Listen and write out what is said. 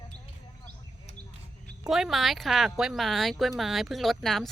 กล้วยไม้ค่ะ กล้วยไม้ กล้วยไม้เพิ่งรดน้ำ